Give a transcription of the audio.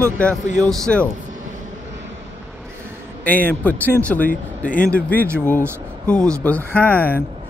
Looked at for yourself. And potentially the individuals who was behind